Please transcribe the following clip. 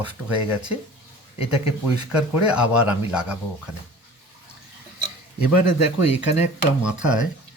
নষ্ট হয়ে গেছে, এটাকে পরিষ্কার করে আবার আমি লাগাবো ওখানে। এবারে দেখো এখানে একটা মাথায়।